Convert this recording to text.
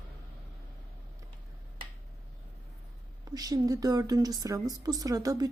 Bu şimdi dördüncü sıramız. Bu sırada